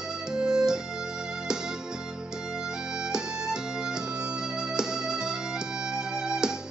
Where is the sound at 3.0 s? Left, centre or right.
Centre.